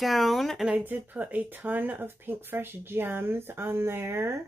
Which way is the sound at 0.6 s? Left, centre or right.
Centre.